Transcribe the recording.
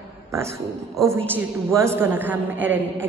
bathroom, of which it was gonna come at an